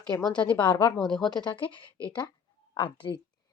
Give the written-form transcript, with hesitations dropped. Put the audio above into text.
কেমন জানি বারবার মনে হতে থাকে এটা আদ্রিত।